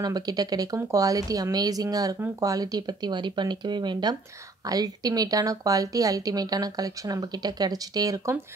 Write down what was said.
நம்ம கிட்ட கிடைக்கும். குவாலிட்டி அமேசிங்காக இருக்கும். குவாலிட்டியை பற்றி வரி பண்ணிக்கவே வேண்டாம். அல்டிமேட்டான குவாலிட்டி, அல்டிமேட்டான கலெக்ஷன் நம்ம கிட்ட கிடச்சிட்டே இருக்கும்.